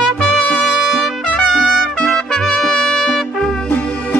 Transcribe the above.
(no speech)